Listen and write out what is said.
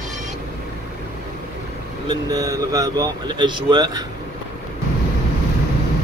من الغابة، الأجواء.